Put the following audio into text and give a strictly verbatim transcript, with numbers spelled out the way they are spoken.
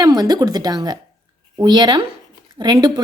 வந்து கொடுத்துட்டாங்க. உயரம் ரெண்டு.